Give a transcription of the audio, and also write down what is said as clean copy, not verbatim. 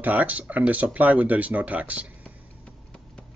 Tax and the supply when there is no tax.